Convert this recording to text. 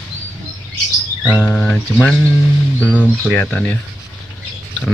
Cuman belum kelihatan ya.